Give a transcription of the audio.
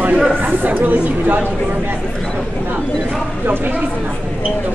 I really keep dodgy doormat if you don't come out there. Don't make me come out there.